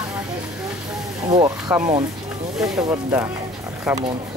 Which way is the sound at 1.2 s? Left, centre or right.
Centre.